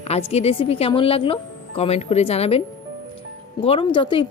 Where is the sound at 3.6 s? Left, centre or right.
Centre.